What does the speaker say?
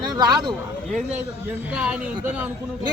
రాదు. ఎంత ఆయన ఎంత అనుకున్నావు?